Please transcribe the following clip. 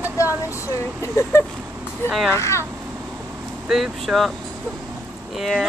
Madonna shirt. Hang on. Boob shot. Yeah.